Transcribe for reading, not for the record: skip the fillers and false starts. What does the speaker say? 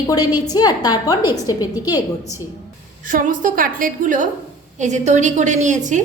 করে নিচ্ছি আর তারপর নেক্সট স্টেপের দিকে এগোচ্ছি। সমস্ত কাটলেটগুলো এই যে তৈরি করে নিয়েছি।